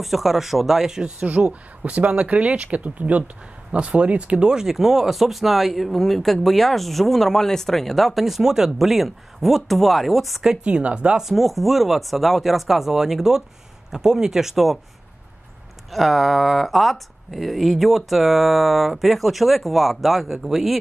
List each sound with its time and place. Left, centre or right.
0.0 s speech: centre
1.5 s speech: right; by 10.6 s centre
10.6 s speech: right
11.1 s speech: centre
15.9 s speech: centre